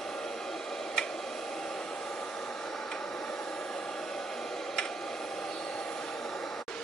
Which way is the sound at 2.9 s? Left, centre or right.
Centre.